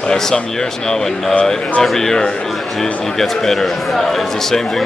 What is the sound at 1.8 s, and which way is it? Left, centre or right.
A man's voice, centre.